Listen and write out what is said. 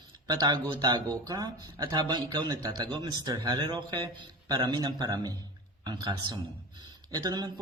Patago-tago ka at habang ikaw nagtatago, Mr. Harry Roque, parami ng parami ang kaso mo. Ito naman po.